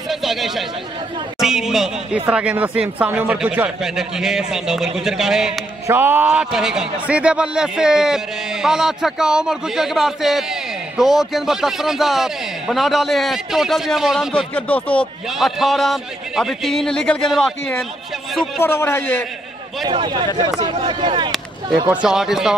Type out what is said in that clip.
तीसरा गेंद वसीम, सामने उमर गुज्जर पहन रखी है, सामना उमर गुज्जर का है। शॉट सीधे बल्ले से पहला छक्का उमर गुज्जर के बाहर से। 2 गेंद पर 10 रन बना डाले हैं। टोटल जो है वो रन दोस्तों 18। अभी 3 लीगल गेंद बाकी हैं। सुपर ओवर है ये। एक और शॉट इस।